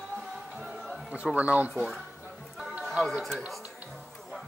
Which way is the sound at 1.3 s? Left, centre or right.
Right.